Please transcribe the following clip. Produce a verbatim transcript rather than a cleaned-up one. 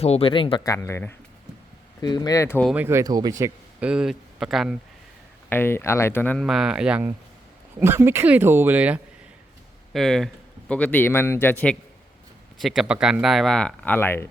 โทรไปเร่งประกันเลยนะ คือไม่ได้โทรไม่เคยโทรไปเช็ค เออ ประกัน ไออะไรตัวนั้นมายัง มันไม่เคยโทรไปเลยนะ เออ ปกติมันจะเช็ค เช็คกับประกันได้ว่าอะไร